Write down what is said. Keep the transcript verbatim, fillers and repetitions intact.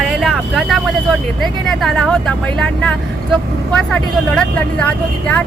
झालेल्या अपघातामध्ये जो निर्णय घेण्यात आला होता, महिलांना जो कुंकवासाठी जो लढत लढली जात होती त्या.